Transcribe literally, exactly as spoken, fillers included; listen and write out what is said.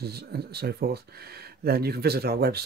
And so forth, then you can visit our website.